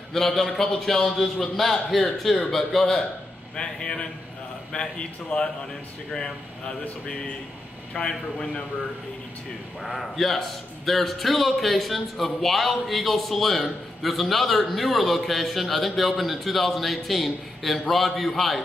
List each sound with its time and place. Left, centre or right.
0.1 s a man's voice: centre
3.5 s a man's voice: centre
7.9 s a man's voice: centre
9.8 s speech: centre